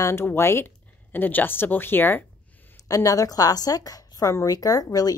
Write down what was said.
And white and adjustable here. Another classic from Rieker, really